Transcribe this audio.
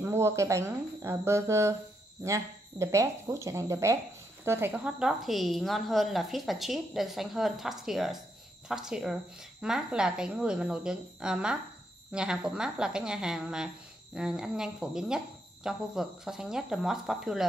Mua cái bánh burger nha. The best, good trở thành the best. Tôi thấy cái hot dog thì ngon hơn là fish và chip, được xanh hơn tastier. Tastier. Mark là cái người mà nổi tiếng, Mark, nhà hàng của Mark là cái nhà hàng mà ăn nhanh phổ biến nhất trong khu vực, so sánh nhất, the most popular.